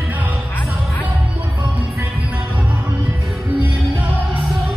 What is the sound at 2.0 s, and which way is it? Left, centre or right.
Music, centre.